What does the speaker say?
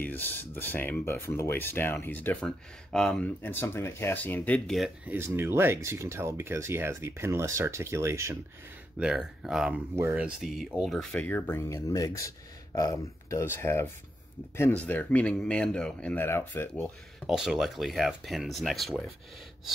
He's the same, but from the waist down, he's different. And something that Cassian did get is new legs. You can tell because he has the pinless articulation there, whereas the older figure, bringing in Migs, does have pins there, meaning Mando in that outfit will also likely have pins next wave.